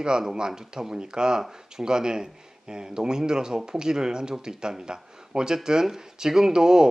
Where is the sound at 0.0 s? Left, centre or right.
Right.